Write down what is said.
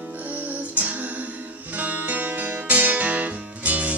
Of time.